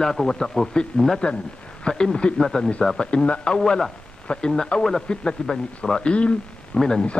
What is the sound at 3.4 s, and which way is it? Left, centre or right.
A man's voice, centre.